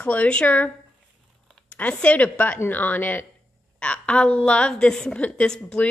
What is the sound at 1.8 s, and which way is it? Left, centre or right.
A woman's voice, left.